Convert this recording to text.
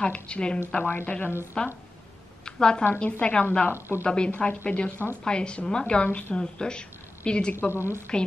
Takipçilerimiz de vardı aranızda. Zaten Instagram'da burada beni takip ediyorsanız paylaşımımı görmüşsünüzdür. Biricik babamız,